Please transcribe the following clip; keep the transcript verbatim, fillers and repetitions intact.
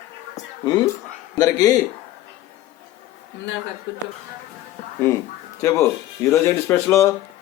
ఉమ్, అందరికీ. ఉందా సార్, కూర్చో. ఉమ్, చెప్పు, ఈరోజు ఏంటి స్పెషల్?